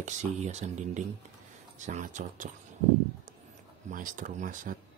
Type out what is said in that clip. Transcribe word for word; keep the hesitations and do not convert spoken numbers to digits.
Hiasan dinding sangat cocok. Maestro Masat.